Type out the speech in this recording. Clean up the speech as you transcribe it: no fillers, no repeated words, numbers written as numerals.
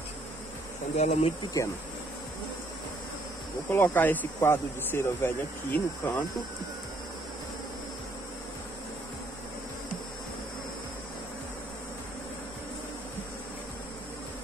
Sendo ela muito pequena. Vou colocar esse quadro de cera velha aqui no canto.